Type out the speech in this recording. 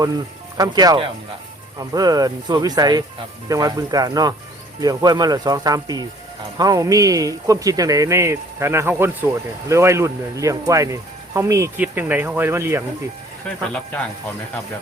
ลคำแก้ว นี่ละ อำเภอโซ่พิสัย ครับ จังหวัดบึงกาฬเนาะเลี้ยงควายมาแล้ว2-3 ปี ครับ เฮามีความคิดจังไดในฐานะเฮาคนโสดเนี่ยหรือวัยรุ่นเนี่ยเลี้ยงควายนี่เฮามีคิดจังไดเฮาค่อยมาเลี้ยงจังซี่ เคยไปรับจ้างเขาไหมครับแบบ